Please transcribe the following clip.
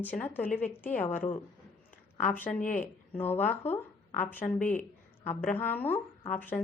తొలి వ్యక్తి ఎవరు? Option A Novahu, option B Abraham, option.